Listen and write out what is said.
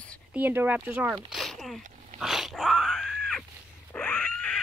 The Indoraptor's arm.